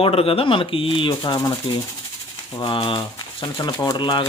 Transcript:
Powder కదా మనకి, ఈ ఒక మనకి ఒక చిన్న చిన్న పౌడర్ లాగా.